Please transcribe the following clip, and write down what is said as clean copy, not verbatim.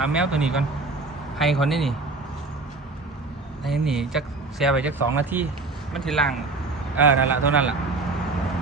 แมวตัวนี้ก่อน ให้คนนี้นี่ ให้นี่จักเสียไปจัก2 นาทีมันที่ล่างเออนั่นละเท่านั้นละ